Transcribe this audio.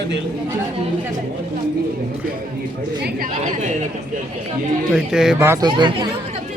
तर इथे भात होतोय.